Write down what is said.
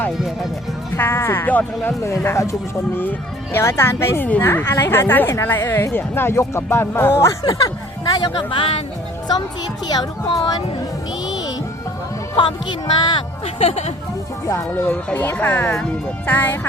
เนี่ยครับเนี่ย ค่ะ สุดยอดทั้งนั้นเลยนะคะชุมชนนี้ เดี๋ยวอาจารย์ไป นี่ นะอะไรคะอาจารย์เห็นอะไรเอ่ย เนี่ยน่ายกกลับบ้านมาก โอ้ น่ายกกลับบ้าน ส้มจี๊ดเขียวทุกคน นี่พร้อมกินมาก มีทุกอย่างเลยใครอยากได้อะไรมีหมด ใช่ค่ะ